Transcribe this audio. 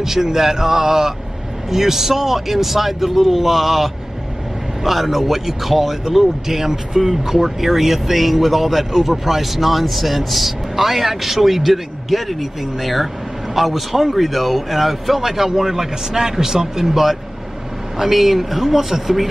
Mention that you saw inside the little, I don't know what you call it, the little damn food court area thing with all that overpriced nonsense. I actually didn't get anything there. I was hungry though, and I felt like I wanted like a snack or something, but I mean, who wants a $3